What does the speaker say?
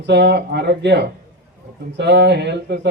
तुमचं आरोग्य, तुमचं हेल्थ.